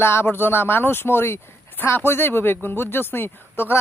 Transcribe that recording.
আবর্জনা মানুষ মরি সাফ হয়ে যাইব বেগুন, বুঝছস নি? তো।